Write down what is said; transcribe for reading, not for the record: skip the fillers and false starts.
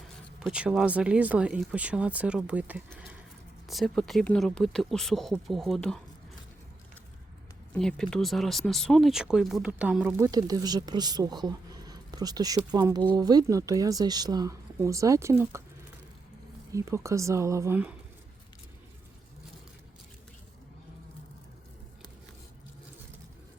Почала, залізла і почала це робити. Це потрібно робити у суху погоду. Я піду зараз на сонечко і буду там робити, де вже просохло. Просто щоб вам було видно, то я зайшла у затінок і показала вам.